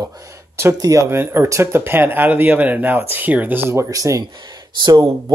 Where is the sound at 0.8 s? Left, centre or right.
Right.